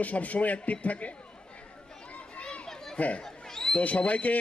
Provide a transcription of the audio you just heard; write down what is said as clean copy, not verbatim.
সবসময় অ্যাক্টিভ থাকে। হ্যাঁ, তো সবাইকে।